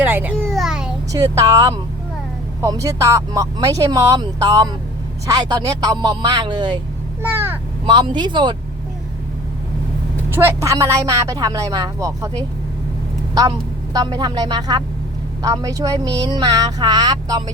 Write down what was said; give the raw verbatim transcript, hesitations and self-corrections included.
อะไรเนี่ย ชื่ออะไร ชื่อตอม ผมชื่อตอมไม่ใช่มอม ตอม ใช่ตอนนี้ตอมมอมมากเลย มาก มอมที่สุด ช่วยทำอะไรมาไปทำอะไรมา บอกเขาสิตอมตอมไปทำอะไรมาครับ ตอมไปช่วยมิ้นมาครับ ตอมไป